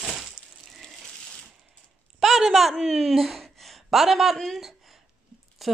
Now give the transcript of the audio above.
Badematten! Badematten. Für